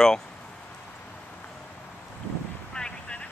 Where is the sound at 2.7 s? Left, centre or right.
Centre.